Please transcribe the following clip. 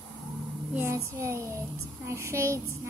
Yeah, it's really it. My shades.